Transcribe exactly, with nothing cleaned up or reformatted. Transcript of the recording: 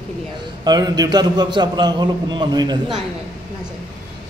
সেইখিনি আৰু। আৰু দেউতা ঢুকোৱাৰ পিছত আপোনাৰ ঘৰলৈ কোনো মানুহেই নাযায়? নাই নাই, নাযায়।